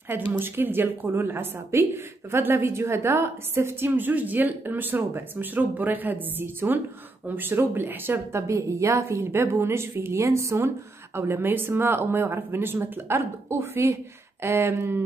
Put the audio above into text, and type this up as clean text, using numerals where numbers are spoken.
هذا المشكل ديال القولون العصبي. ففي هذا الفيديو هذا استفدتي من جوج ديال المشروبات، مشروب بريق هذا الزيتون ومشروب بالاعشاب الطبيعية، فيه البابونج، فيه اليانسون أو لما يسمى أو ما يعرف بنجمه الأرض، وفيه.